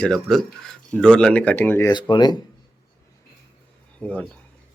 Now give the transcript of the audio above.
చేసేటప్పుడు డోర్లన్నీ కటింగ్లు చేసుకొని ఇదిగోండి.